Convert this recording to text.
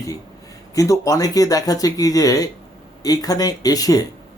কিন্তু অনেকে দেখাচ্ছে কি যে এখানে এসে